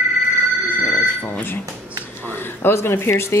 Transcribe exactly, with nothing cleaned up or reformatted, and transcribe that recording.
So that's bulging. I was gonna pierce these.